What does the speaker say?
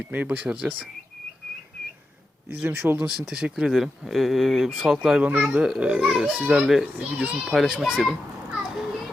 Büyütmeyi başaracağız. İzlemiş olduğunuz için teşekkür ederim. Bu sağlıklı hayvanların da sizlerle videosunu paylaşmak istedim.